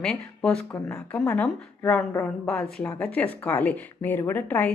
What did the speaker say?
పోసుకున్నాక మనం round round balls లాగా చేసుకోవాలి. మీరు కూడా ట్రై.